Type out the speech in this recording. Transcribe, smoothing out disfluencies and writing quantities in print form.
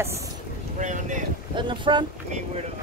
Yes. Round there. In the front. You mean where the